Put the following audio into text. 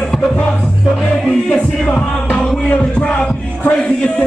The bucks, the babies that sit behind my wheel and drive me crazy. It's the